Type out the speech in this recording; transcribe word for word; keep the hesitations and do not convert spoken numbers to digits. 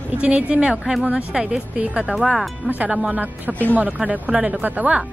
いちにちめを買い物したいですという方は、もしアラモアナショッピングモールから来られる方は。